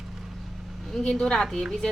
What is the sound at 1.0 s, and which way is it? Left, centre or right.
Speech, centre.